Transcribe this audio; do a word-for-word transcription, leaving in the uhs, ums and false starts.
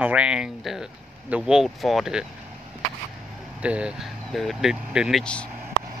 Arrange the the vote for the the the the, the next.